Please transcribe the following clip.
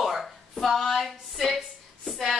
4, 5, 6, 7.